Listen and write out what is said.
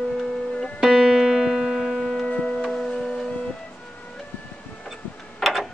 (no speech)